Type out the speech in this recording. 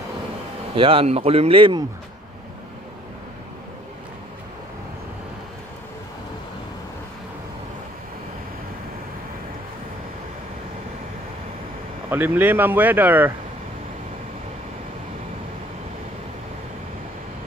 Yan, makulimlim. Makulimlim ang weather.